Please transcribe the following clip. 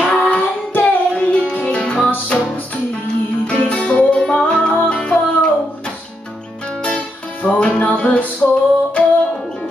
And dedicate my songs to you before my falls for another score.